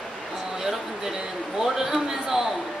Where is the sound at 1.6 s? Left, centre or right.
Centre.